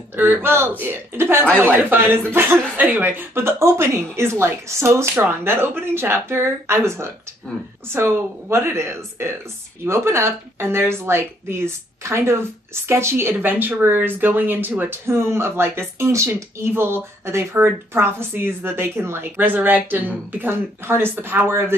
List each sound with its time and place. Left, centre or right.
0.1 s speech: right
19.4 s speech: right